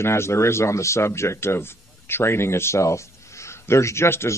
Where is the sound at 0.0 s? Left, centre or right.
Left.